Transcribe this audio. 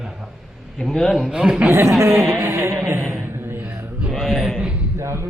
เก็บเงิน Ya.